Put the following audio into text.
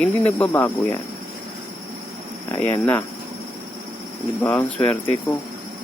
Hindi nagbabago yan. Ayan na. Di ba ang swerte ko?